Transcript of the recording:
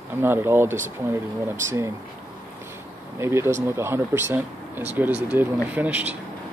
I'm not at all disappointed in what I'm seeing. Maybe it doesn't look 100% as good as it did when I finished.